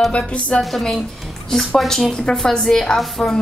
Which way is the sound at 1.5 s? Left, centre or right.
Centre.